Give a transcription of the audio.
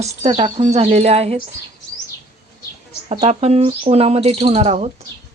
मस्त टाकून झालेले आहेत. आता आपण उन्हामध्ये ठेवणार आहोत.